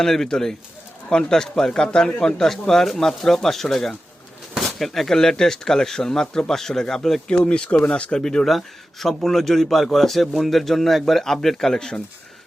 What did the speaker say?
কাতানের ভিতরে কন্ট্রাস্ট পার, কাতান কন্ট্রাস্ট পার, মাত্র 500 টাকা। একটা লেটেস্ট কালেকশন, মাত্র 500 টাকা। আপনারা কেউ মিস করবেন আজকের ভিডিওটা। সম্পূর্ণ জরি পার করা আছে, বোনদের জন্য একবার আপডেট কালেকশন।